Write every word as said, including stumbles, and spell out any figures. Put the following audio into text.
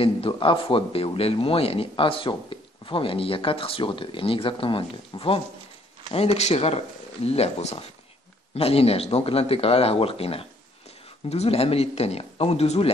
De a fois b ولا ال moins يعني a sur b، مفهوم؟ يعني هي quatre sur deux، يعني exactement deux، مفهوم؟ يعني داكشي غير اللعب وصافي، ما عليناش. Donc l'intégrale هو لقيناه. ندوزو للعملية الثانية أو ندوزو.